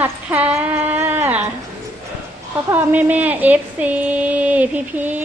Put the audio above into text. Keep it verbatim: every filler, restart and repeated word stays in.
ค่ะ พ่อพ่อแม่แม่ FC พี่พี่